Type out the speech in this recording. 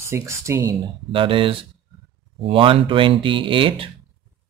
16, that is 128.